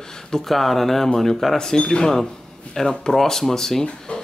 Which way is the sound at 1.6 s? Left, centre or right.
Centre.